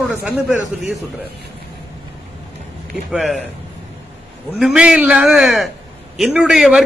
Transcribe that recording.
சன்னு பேரை சொல்லியே சொல்றாரு. இப்ப ஒண்ணுமே இல்லாத என்னுடைய.